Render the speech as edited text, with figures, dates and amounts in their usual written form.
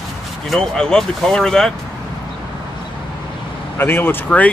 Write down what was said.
You know, I love the color of that. I think it looks great.